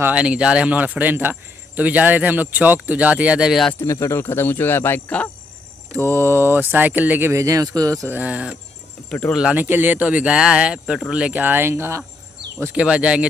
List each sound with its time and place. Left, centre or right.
0.1 s speech: centre
3.8 s speech: left; by 5.3 s centre
5.9 s speech: right
7.3 s speech: right
8.2 s speech: centre
9.6 s speech: right
12.7 s speech: centre